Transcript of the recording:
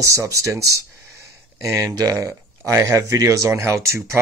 Substance, and I have videos on how to